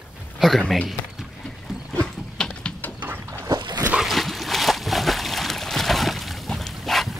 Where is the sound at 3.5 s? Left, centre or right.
Right.